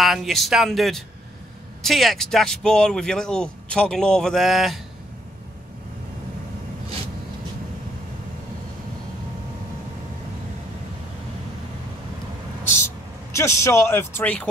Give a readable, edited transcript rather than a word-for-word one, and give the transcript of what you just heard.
And your standard TX dashboard with your little toggle over there. Just short of three